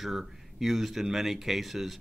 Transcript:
Used in many cases.